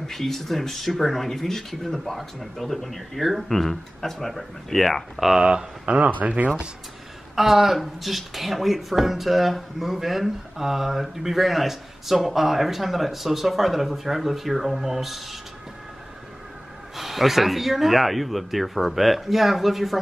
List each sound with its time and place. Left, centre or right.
0.0 s speech: centre
5.4 s speech: right
6.2 s speech: right
7.3 s speech: centre
16.9 s speech: centre